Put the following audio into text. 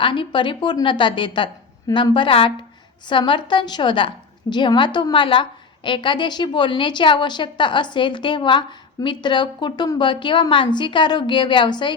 आणि परिपूर्णता देतात. नंबर 8, समर्थन शोधा. जेव्हा तुम्हाला एखाद्याशी बोलण्याची आवश्यकता असेल, तेव्हा मित्र, कुटुंब किंवा मानसिक आरोग्य व्यावसायिक.